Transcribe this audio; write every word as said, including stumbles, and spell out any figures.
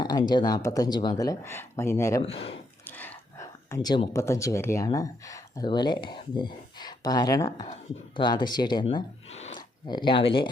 അഞ്ച് നാൽപ്പത്തഞ്ച് മുതൽ വൈകുന്നേരം അഞ്ച് മുപ്പത്തഞ്ച് വരെയാണ്. അതുപോലെ പാരണ ദ്വാദശിയുടെ അന്ന് രാവിലെ.